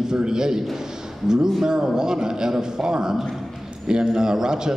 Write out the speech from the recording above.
1938, grew marijuana at a farm in Rochester.